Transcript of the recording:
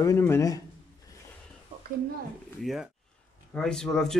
In a minute. Fucking no. Yeah. Right, well, I've just